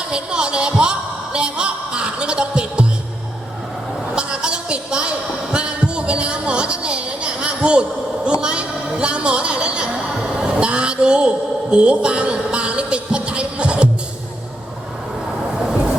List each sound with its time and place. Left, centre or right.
0.1 s a woman's voice: centre
4.1 s a woman's voice: centre